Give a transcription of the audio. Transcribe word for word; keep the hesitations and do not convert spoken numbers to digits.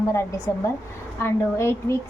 Or December and eight weeks.